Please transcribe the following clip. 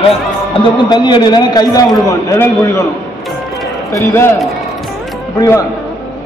அந்த பக்கம் தள்ளி அடியிலன்னா கை தான் விழுகும், நிழல் விழுகணும். தெரியுதா? இப்படி வா.